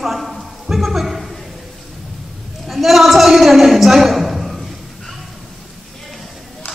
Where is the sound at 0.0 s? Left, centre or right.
Centre.